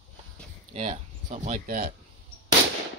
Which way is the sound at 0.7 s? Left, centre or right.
Right.